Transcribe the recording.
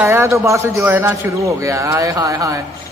आया तो बस जो है ना शुरू हो गया। हाय हाय हाय।